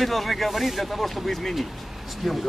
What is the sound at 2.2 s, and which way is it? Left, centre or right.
Speech, centre.